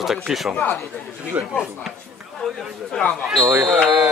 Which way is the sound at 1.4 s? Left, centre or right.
Right.